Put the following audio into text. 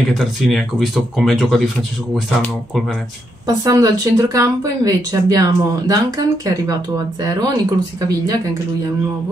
Che terzini, ecco, visto come gioca Di Francesco quest'anno col Venezia. Passando al centrocampo invece abbiamo Duncan che è arrivato a zero, Nicolussi Caviglia che anche lui è un nuovo.